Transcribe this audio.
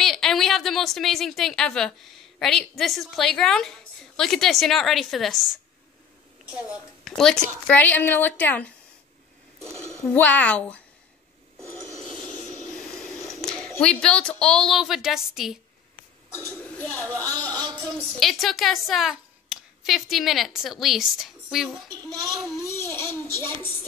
And we have the most amazing thing ever. Ready? This is playground. Look at this. You're not ready for this. Okay, look. Look, ready? I'm gonna look down. Wow. We built all over Dusty. Yeah, well, I'll come see. It took us 50 minutes at least. Now me and Jet.